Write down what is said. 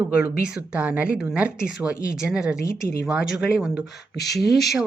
ಬೀಸುತ್ತಾ ನಲಿದು ನರ್ತಿಸುವ ಈ ಜನರ ರೀತಿ ರಿವಾಜುಗಳೇ ಒಂದು ವಿಶೇಷ.